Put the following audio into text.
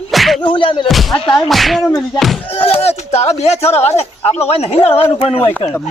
એનું હું લ્યા મેલે? આ તારે મને એનો મેલી જા. તારા બે છોરા વાગે, આપણે હોય નહીં લડવાનું પણ હોય કણ.